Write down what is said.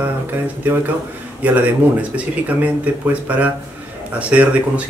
Acá en Santiago del Cao, y a la DEMUNA, específicamente pues para hacer de conocimiento.